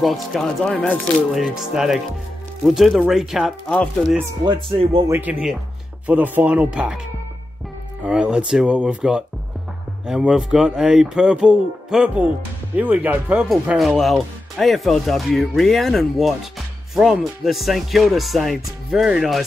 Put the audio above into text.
Box cards. I am absolutely ecstatic. We'll do the recap after this. Let's see what we can hit for the final pack. All right, let's see what we've got. And we've got a purple, here we go, purple parallel, AFLW, Rhiannon Watt from the St Kilda Saints. Very nice.